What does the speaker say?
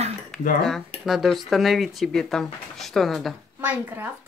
Да. Да. Надо установить тебе там. Что надо? Майнкрафт.